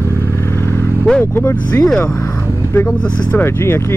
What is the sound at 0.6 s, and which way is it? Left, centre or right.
Vehicle, left.